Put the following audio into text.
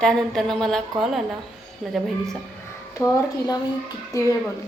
त्यानंतर ना मला कॉल आला माझ्या बहिणीचा, तर तिला मी किती वेळ बोलले.